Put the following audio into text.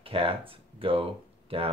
Cats go down.